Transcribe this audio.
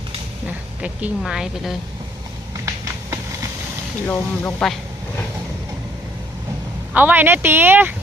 นะแกกิ้งไม้ไปเลย ลมลงไป เอาไว้ในตี